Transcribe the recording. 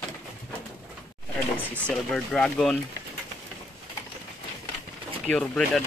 Tara si Silver Dragon. Pure breed.